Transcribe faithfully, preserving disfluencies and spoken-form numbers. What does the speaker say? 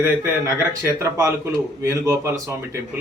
ఏదైతే నగర క్షేత్రపాలకులు వేణుగోపాల స్వామి టెంపుల్.